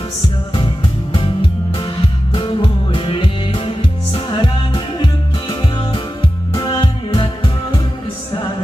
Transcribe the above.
없어. 나도 몰래 사랑을 느끼며 만났던 그 사람.